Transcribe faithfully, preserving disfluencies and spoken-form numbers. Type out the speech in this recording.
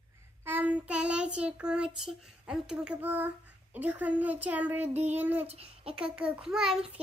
তাহলে যেরকম হচ্ছে আমি তোমাকে বলবো, যখন হচ্ছে আমরা দুজন হচ্ছে একা একা ঘুমাই, আমি।